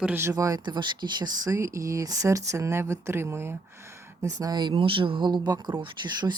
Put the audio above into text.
переживаєте важкі часи, і серце не витримує. Не знаю, може, голуба кров чи щось.